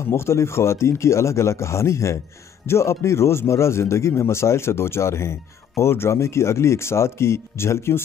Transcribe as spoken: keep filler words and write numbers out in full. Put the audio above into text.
मुख्तलिफ ख़वातीन की अलग अलग कहानी है जो अपनी रोज़मर्रा ज़िंदगी में मसाइल से दो चार हैं और ड्रामे की अगली अकसात की झलकियों।